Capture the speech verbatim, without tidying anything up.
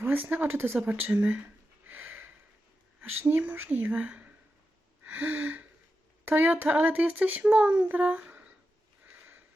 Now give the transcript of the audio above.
Własne oczy to zobaczymy. Aż niemożliwe. Toyota, ale ty jesteś mądra.